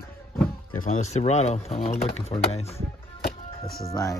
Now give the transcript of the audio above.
I found the Silverado. That's what I was looking for, guys. This is nice.